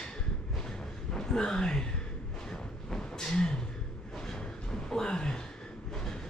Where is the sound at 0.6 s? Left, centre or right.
Centre.